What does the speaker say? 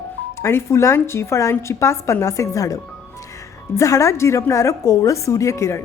आणि फुलांची फळांची 50-50 एक झाडं. झाडात झिरपणारं कोवळं सूर्यकिरण.